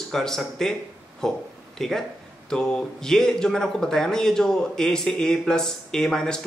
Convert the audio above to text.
कर सकते हो, ठीक है। तो ये जो मैंने आपको बताया ना, ये जो a से a plus a minus